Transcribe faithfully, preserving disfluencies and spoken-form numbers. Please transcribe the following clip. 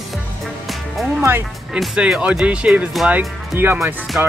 Oh my. And say, oh, did he shave his leg? You got my scar.